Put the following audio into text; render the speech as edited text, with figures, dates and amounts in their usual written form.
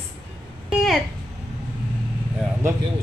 It. Yeah, look, it was.